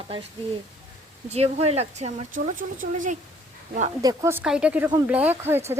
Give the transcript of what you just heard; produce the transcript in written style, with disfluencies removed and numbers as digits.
বাতাস দিয়ে যে ভয় লাগছে আমার। চলো চলো চলে যাই। দেখো স্কাইটা কিরকম ব্ল্যাক হয়েছে।